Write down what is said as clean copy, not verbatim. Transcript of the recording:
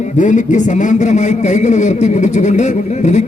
ഭൂമിക്ക് സമാന്തരമായി കൈകൾ ഉയർത്തി പിടിച്ചുകൊണ്ട്.